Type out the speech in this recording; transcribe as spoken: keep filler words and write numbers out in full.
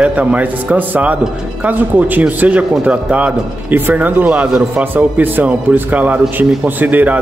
Mais descansado. Caso Coutinho seja contratado e Fernando Lázaro faça a opção por escalar o time considerado